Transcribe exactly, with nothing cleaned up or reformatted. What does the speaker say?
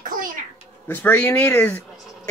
Cleaner. The spray you need is